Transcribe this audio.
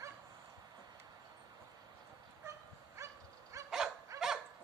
(no speech)